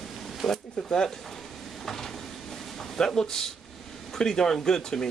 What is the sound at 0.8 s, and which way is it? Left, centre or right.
Speech, centre.